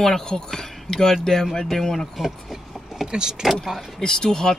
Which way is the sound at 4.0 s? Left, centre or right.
Centre.